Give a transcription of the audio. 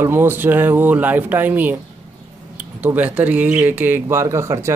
Almost जो है वो लाइफ टाइम ही है। तो बेहतर यही है कि एक बार का ख़र्चा।